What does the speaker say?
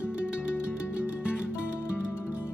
(no speech)